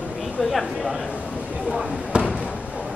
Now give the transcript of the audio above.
一个样子。